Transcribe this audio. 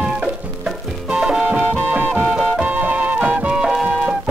(no speech)